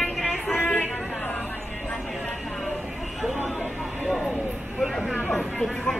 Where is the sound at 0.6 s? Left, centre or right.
Left.